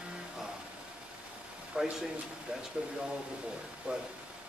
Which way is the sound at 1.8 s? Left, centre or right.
Centre.